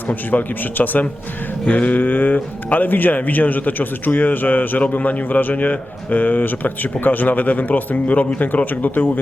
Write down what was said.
Skończyć walki przed czasem. Ale widziałem, że te ciosy czuje, że robią na nim wrażenie, że praktycznie pokaże nawet lewym prostym, robił ten kroczek do tyłu.